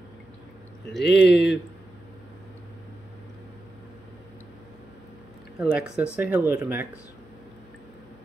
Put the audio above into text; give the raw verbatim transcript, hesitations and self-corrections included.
Hello. Alexa, say hello to Max.